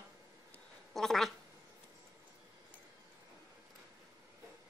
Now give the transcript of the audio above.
Chúng ta sẽ bỏ ra.